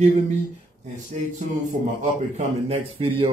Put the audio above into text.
Giving me, and stay tuned for my up and coming next video.